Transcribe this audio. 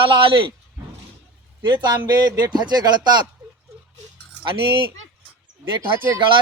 आले तेच आंबे देठाचे गळतात आणि देठाचे गळा.